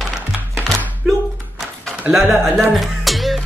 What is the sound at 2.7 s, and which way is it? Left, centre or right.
Music, centre.